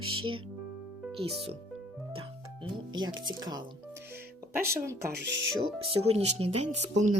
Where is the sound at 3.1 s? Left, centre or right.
Centre.